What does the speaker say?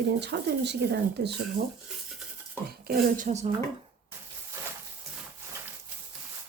첫 음식이라는 뜻으로 네, 깨를 쳐서.